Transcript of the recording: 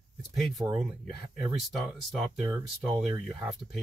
It's paid for only. Every stall there, you have to pay.